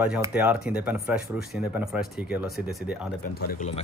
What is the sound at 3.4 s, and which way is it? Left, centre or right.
Speech, left.